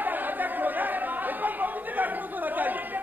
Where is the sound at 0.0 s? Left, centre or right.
Right.